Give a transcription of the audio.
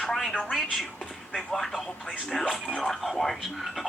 Trying to reach you. They've locked the whole place down. Not quite. The